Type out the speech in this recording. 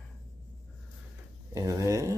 And then